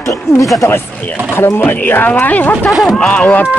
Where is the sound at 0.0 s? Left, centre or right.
Left.